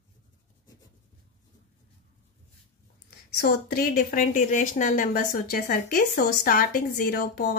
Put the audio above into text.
So 3 different irrational numbers వచ్చేసరికి so starting 0.